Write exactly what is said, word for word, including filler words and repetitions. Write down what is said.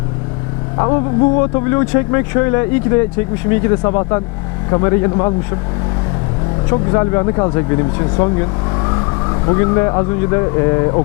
Ama bu, bu motovlogu çekmek şöyle, iyi ki de çekmişim, iyi ki de sabahtan kamerayı yanıma almışım. Çok güzel bir anı kalacak benim için son gün. Bugün de az önce de e,